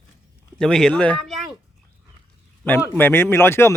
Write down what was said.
ยังไม่เห็นเลย น้ำยัง แหมแหมมีรอยเชื่อม